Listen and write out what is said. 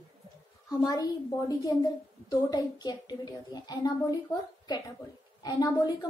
हमारी बॉडी के अंदर दो टाइप की एक्टिविटी होती है, एनाबॉलिक और कैटाबॉलिक। एनाबॉलिक का